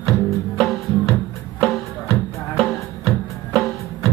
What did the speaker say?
(no speech)